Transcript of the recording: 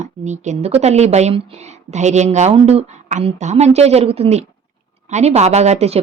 నీకెందుకు తల్లి భయం? ధైర్యంగా ఉండు, అంతా మంచిగా జరుగుతుంది అని బాబాగారితో.